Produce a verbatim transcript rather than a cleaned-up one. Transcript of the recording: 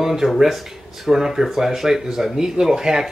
Willing to risk screwing up your flashlight, there's a neat little hack.